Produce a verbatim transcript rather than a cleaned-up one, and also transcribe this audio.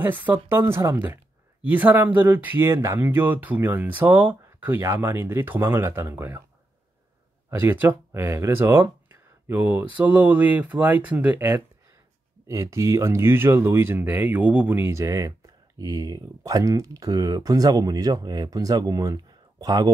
했었던 사람들, 이 사람들을 뒤에 남겨두면서 그 야만인들이 도망을 갔다는 거예요. 아시겠죠? 예, 그래서 요 slowly frightened at the unusual noise인데 요 부분이 이제 이 관 그 분사구문이죠. 예, 분사구문 과거.